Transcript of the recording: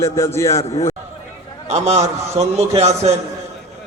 খালেদা জিয়ার রুহ। আমার সম্মুখে আছেন।